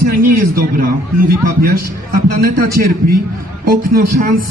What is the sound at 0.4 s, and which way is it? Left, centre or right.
A man's voice, right.